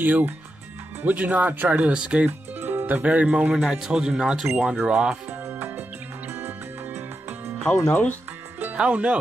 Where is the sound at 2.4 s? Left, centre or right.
Right.